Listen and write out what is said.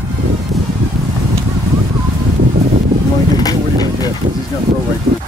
You want to get here? What are you going to get? Because he's going to throw right through.